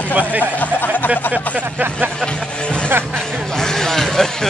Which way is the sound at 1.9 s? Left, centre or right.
Right.